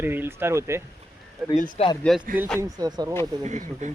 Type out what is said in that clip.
Reel star होते. Reel star just reel things सर्व होते त्यांची शूटिंग.